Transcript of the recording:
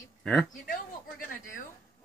Yeah? You know what we're gonna do?